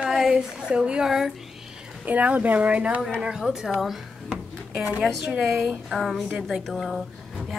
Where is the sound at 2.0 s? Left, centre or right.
Right.